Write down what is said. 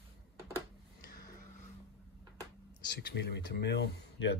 6mm mil. Yeah.